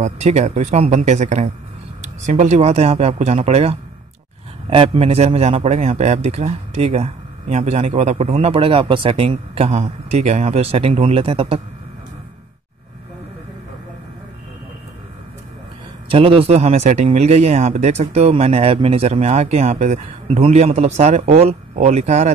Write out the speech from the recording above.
बाद, ठीक है। तो इसको हम बंद कैसे करें, सिंपल सी बात है, यहाँ पे आपको जाना पड़ेगा ऐप मैनेजर में जाना पड़ेगा। यहाँ पे ऐप दिख रहा है, ठीक है। यहाँ पे जाने के बाद आपको ढूंढना पड़ेगा आपका सेटिंग कहाँ है, ठीक है। यहाँ पे सेटिंग ढूंढ लेते हैं तब तक। चलो दोस्तों, हमें सेटिंग मिल गई है। यहाँ पे देख सकते हो मैंने ऐप मैनेजर में आके यहाँ पे ढूंढ लिया, मतलब सारे ऑल लिखा आ रहा है।